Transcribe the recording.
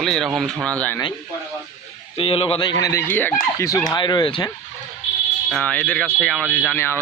এরকম শোনা যায় নাই। তো এই হলো কথা। এখানে দেখি কিছু ভাই রয়েছে, এদের কাছ থেকে আমরা যদি জানি আরও।